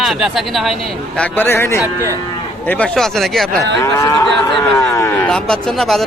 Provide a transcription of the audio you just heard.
বেচা কিনা হয়নি। একবারে হয়নি। এই পাশেও আছে নাকি আপনার? দাম পাচ্ছেন না বাজার?